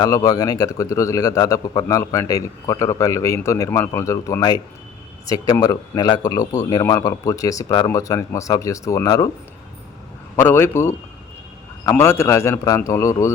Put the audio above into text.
దానిలో భాగంగానే గత కొద్ది రోజులుగా దాదాపు 14.5 కోట్ల రూపాయల వ్యయంతో నిర్మాణ పనులు జరుగుతున్నాయి. సెప్టెంబరు నెలాఖరులోపు నిర్మాణ పనులు పూర్తి చేసి ప్రారంభోత్సవానికి ముసాబు చేస్తూ ఉన్నారు. మరోవైపు అమరావతి రాజధాని ప్రాంతంలో రోజు